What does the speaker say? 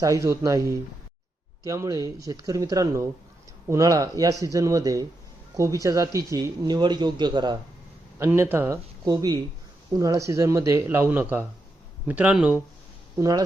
Size होत नाही. त्यामुळे शेतकरी मित्रांनो, उन्हाळा या सीझनमध्ये कोबीच्या जातीची निवड योग्य करा, अन्यथा कोबी उन्हाळा सीझनमध्ये लावू नका. मित्रांनो, उन्हाळा.